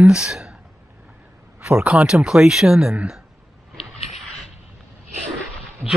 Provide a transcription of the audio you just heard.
For contemplation and